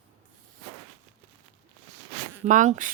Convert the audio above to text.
মাংস।